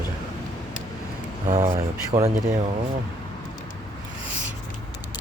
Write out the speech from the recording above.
아, 이거 피곤한 일이에요.